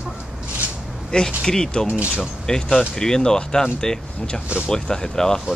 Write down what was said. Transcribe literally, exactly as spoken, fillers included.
He escrito mucho, he estado escribiendo bastante, muchas propuestas de trabajo.